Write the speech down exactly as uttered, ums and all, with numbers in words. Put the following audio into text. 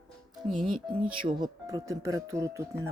Ні, ні, нічого про температуру тут не.